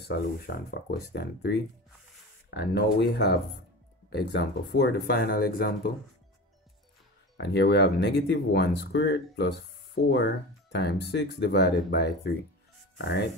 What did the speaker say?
Solution for question 3. And now we have example 4, the final example. And here we have negative 1 squared plus 4 times 6 divided by 3. All right,